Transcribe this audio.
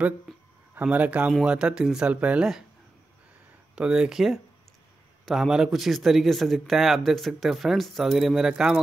हमारा काम हुआ था 3 साल पहले। तो देखिए, तो हमारा कुछ इस तरीके से दिखता है, आप देख सकते हैं फ्रेंड्स। तो अगर ये मेरा काम।